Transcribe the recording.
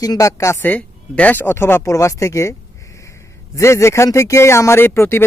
কিংবা কাছে, দেশ অথবা প্রবাস থেকে যে যেখান থেকেই আমার এই প্রতিবেদন।